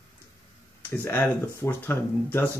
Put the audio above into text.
is added the fourth time doesn't